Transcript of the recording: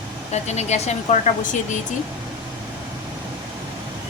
তার জন্য গ্যাসে আমি কড়াটা বসিয়ে দিয়েছি।